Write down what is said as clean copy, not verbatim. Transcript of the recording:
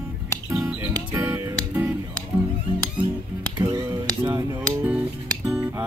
And tarry on, 'cause I know.